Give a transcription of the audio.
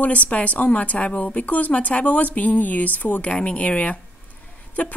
Space on my table because my table was being used for a gaming area. The